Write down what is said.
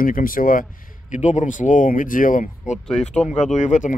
Села и добрым словом, и делом. Вот и в том году, и в этом.